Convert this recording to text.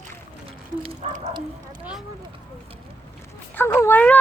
방금 원로.